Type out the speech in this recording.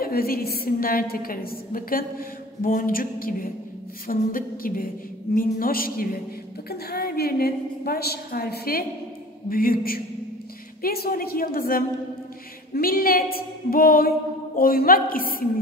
Özel isimler takarız. Bakın boncuk gibi, fındık gibi, minnoş gibi. Bakın her birinin baş harfi büyük. Bir sonraki yıldızım millet, boy, oymak isimli.